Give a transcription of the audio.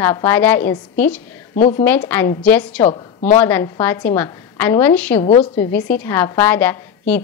Her father in speech, movement and gesture more than Fatima, and when she goes to visit her father, he